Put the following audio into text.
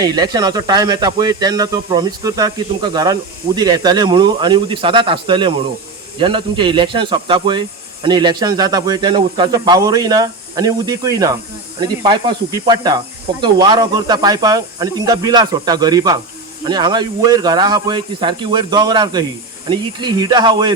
इलेक्शनाचो time येता पळय तेन्ना तो प्रॉमीस करता की तुमकां घरान उदीक येतलें म्हणून आनी उदीक सदांच आसतलें म्हणून. जेन्ना तुमचें इलेक्शन सोंपता पळय आनी इलेक्शन जाता पळय तेन्ना उदकाचो पावरूय ना आनी उदीकूय ना आनी ती पायपां सुकी पडटा, फक्त वारो करता पायपांक आनी तिंकां बिलां सोडटा गरिबांक. आनी हांगा वयर घरां आहा पळय ती सारकी वयर दोंगरार कही आनी इतली हीट आहा वयर.